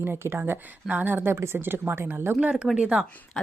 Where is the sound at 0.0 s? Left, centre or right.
Right.